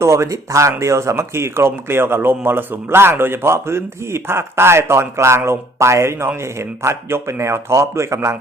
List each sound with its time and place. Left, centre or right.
0.0 s speech: right